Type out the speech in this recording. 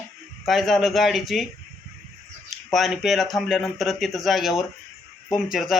काय झालं, गाडीची पाणी प्यायला थांबल्यानंतर तिथं जाग्यावर पंक्चर झालं.